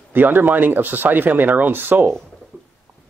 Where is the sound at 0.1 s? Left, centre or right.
Right.